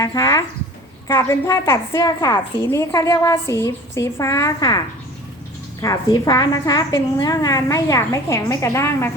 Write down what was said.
นะคะ ค่ะเป็นผ้าตัดเสื้อค่ะ สีนี้เขาเรียกว่าสีฟ้าค่ะ ค่ะสีฟ้านะคะ เป็นเนื้องานไม่หยาบไม่แข็งไม่กระด้างนะคะ